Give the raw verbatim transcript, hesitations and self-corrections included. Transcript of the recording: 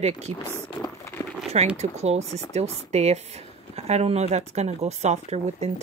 It keeps trying to close. It's still stiff. I don't know if that's gonna go softer within